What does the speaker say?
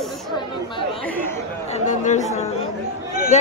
And then there's.